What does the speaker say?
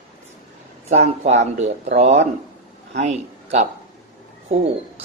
สร้างความเดือดร้อนให้กับผู้